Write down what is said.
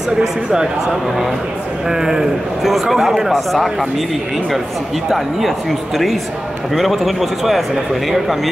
Agressividade, sabe? Vocês esperavam passar Camille, Rengar e Taliyah, assim, os três? A primeira rotação de vocês foi essa, né? Foi Rengar, Camille.